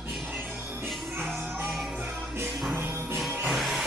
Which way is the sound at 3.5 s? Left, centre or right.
Centre.